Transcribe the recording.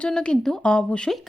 জন্য কিন্তু অবশ্যই।